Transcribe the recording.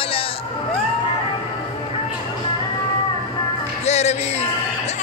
Hola. Jeremy.